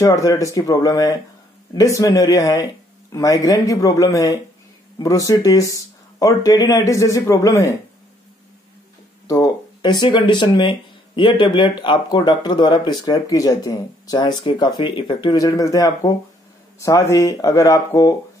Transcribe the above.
Arthritis की problem है, dysmenorrhoea है, माइग्रेन की प्रॉब्लम है, ब्रूसिटिस और टेंडिनाइटिस जैसी प्रॉब्लम है, तो ऐसी कंडीशन में ये टेबलेट आपको डॉक्टर द्वारा प्रिस्क्राइब की जाती हैं, चाहे इसके काफी इफेक्टिव रिजल्ट मिलते हैं आपको। साथ ही अगर आपको